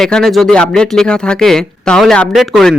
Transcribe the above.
এখানে যদি আপডেট লেখা থাকে তাহলে আপডেট করে।